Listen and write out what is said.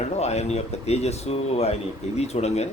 ఆయన యొక్క తేజస్సు, ఆయన యొక్క ఇది చూడంగానే.